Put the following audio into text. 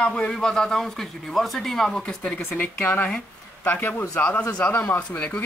आपको ये भी बताता हूँ उसको यूनिवर्सिटी में आपको किस तरीके से लिख के आना है ताकि आपको ज़्यादा से ज़्यादा मार्क्स मिले, क्योंकि।